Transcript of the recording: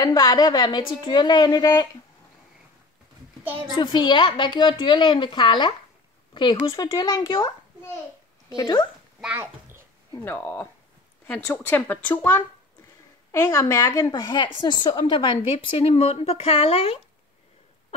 Hvordan var det at være med til dyrlægen i dag? Sofia, hvad gjorde dyrlægen ved Carla? Kan I huske, hvad dyrlægen gjorde? Nej. Kan du? Nej. Nå, han tog temperaturen, ikke? Og mærkede den på halsen og så, om der var en vips inde i munden på Carla, ikke?